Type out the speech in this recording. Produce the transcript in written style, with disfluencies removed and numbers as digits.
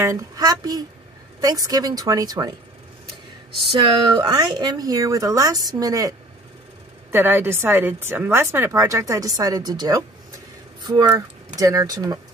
And happy Thanksgiving 2020. So I am here with a last minute project I decided to do for dinner